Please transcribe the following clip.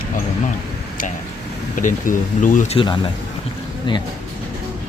อร่อยมาก แต่ประเด็นคือไม่รู้ชื่อร้านอะไร นี่ไง